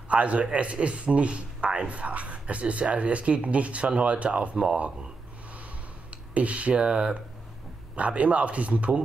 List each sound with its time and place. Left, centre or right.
0.1 s a man's voice: right
6.0 s a man's voice: right